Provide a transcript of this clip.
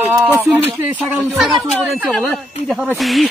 তোৰ চুলি বেছি ছাগাল ছাগা চুৰ কৰি আনিছে বোলে। ই দেখা পাইছি।